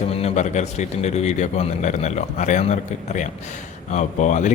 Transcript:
മുന്നേ ബർഗർ സ്ട്രീറ്റിന്റെ ഒരു വീഡിയോ ഒക്കെ വന്നിട്ടുണ്ടായിരുന്നല്ലോ, അറിയാവുന്നവർക്ക് അറിയാം. അപ്പോൾ അതിൽ